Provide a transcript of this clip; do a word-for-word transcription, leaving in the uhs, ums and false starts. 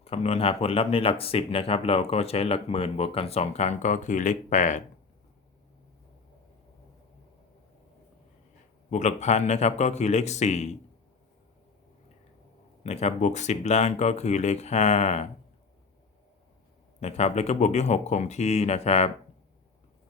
คำนวณหาผลลัพธ์ในหลักสิบนะครับเราก็ใช้หลักหมื่นบวกกันสองครั้งก็คือเลขแปด บวกหลักพันนะครับก็คือเลขสี่ นะครับบวกสิบล่างก็คือเลขห้า นะครับแล้วก็บวกด้วยหกคงที่นะครับ